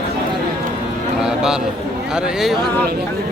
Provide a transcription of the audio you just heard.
52। আর এই।